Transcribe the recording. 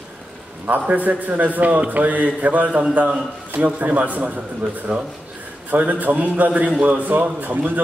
앞에 섹션에서 저희 개발 담당 중역들이 말씀하셨던 것처럼 저희는 전문가들이 모여서 전문적